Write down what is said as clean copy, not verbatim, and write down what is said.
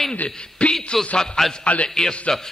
Petrus hat als allererster